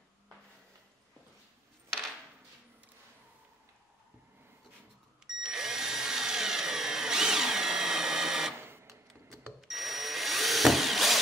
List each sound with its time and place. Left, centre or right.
5.2 s tools: centre
8.6 s a sound: right
9.6 s drill: centre